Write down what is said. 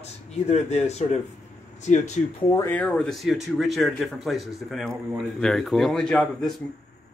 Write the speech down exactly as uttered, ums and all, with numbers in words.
Either the sort of C O two poor air or the C O two rich air to different places, depending on what we wanted to do. Very cool. The only job of this